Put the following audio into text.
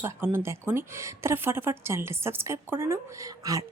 এখনও দেখোনি, তারা ফটাফট চ্যানেলটা সাবস্ক্রাইব করে নাও। আর